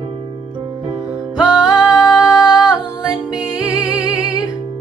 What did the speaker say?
Pulling me.